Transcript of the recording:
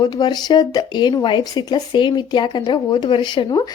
ಹೋದ ವರ್ಷದ ಏನು ವೈಬ್ಸ್ ಇತ್ತಲ್ಲ, ಸೇಮ್ ಇತ್ತು. ಯಾಕಂದ್ರೆ ಹೋದ ವರ್ಷನು.